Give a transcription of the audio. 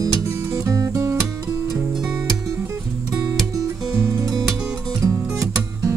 (no speech)